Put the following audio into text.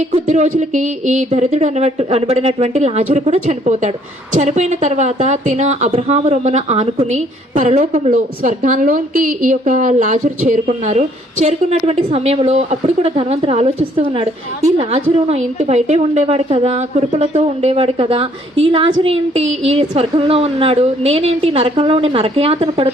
కొద్ది రోజులకి ఈ దరిద్రుడు అనబడినటువంటి లాజరు కూడా చనిపోతాడు. చనిపోయిన తర్వాత తిన అబ్రహాము రొమ్మున ఆనుకుని పరలోకంలో స్వర్గంలోకి ఈ యొక్క లాజరు చేరుకున్నారు. చేరుకున్నటువంటి సమయంలో అప్పుడు కూడా ధనవంతుడు ఆలోచిస్తూ ఉన్నాడు, ఈ లాజరు నా ఇంటి బయటే ఉండేవాడు కదా, కురుపులతో ఉండేవాడు కదా, ఈ లాజరు ఏంటి ఈ స్వర్గంలో ఉన్నాడు, నేనేంటి నరకంలో ఉండి నరకయాతన పడుతూ.